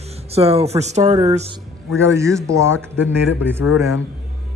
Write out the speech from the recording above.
So for starters, we got a used block. Didn't need it, but he threw it in.